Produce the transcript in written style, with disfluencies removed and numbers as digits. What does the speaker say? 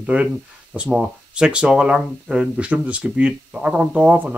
Bedeuten, dass man 6 Jahre lang ein bestimmtes Gebiet beackern darf und